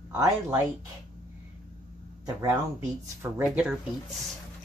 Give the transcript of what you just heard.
I like the round beets for regular beets.